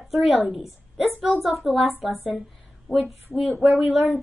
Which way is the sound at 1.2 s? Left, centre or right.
Centre.